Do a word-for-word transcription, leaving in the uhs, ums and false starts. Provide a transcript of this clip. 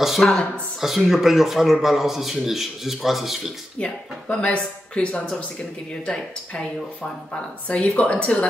As soon, balance. As soon as you pay your final balance, it's finished. This price is fixed. Yeah, but most cruise lines are obviously gonna give you a date to pay your final balance. So you've got until that.